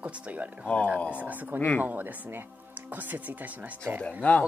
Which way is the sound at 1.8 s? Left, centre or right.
Right.